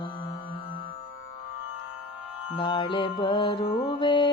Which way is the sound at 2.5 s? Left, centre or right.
Centre.